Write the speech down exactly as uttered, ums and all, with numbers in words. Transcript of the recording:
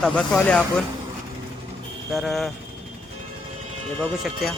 आता बसवाले आपण. तर अ, हे बघू शकत्या.